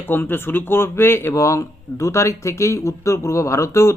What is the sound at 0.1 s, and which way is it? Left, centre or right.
Speech, left.